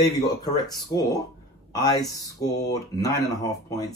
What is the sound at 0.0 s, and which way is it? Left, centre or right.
Speech, centre.